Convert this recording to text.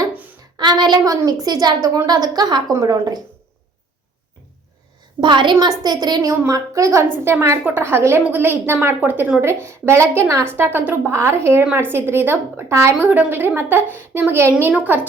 ಆಮೇಲೆ ಒಂದು mixie jar ತೊಗೊಂಡು ಅದಕ್ಕೆ ಹಾಕೊಂಬಿಡೋಣ್ರಿ. ಭಾರಿ ಮಸ್ತ್ ಐತ್ರಿ. ನೀವು ಮಕ್ಳಿಗೆ ಅನ್ಸುತ್ತೆ ಮಾಡಿಕೊಟ್ರೆ ಹಗಲೇ ಮುಗಲೇ ಇದನ್ನ ಮಾಡ್ಕೊಡ್ತೀರಿ ನೋಡ್ರಿ. ಬೆಳಗ್ಗೆ ನಾಷ್ಟಾಕಂತೂ ಭಾರಿ ಹೇಳಿ ಮಾಡಿಸಿದ್ರಿ ಇದು. ಟೈಮು ಹಿಡಂಗಿಲ್ಲ ರೀ, ಮತ್ತು ನಿಮಗೆ ಎಣ್ಣೆನೂ ಖರ್ಚು.